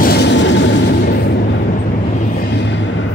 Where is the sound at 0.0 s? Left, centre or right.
Left.